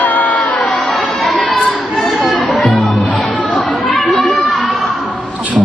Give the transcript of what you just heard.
그쵸.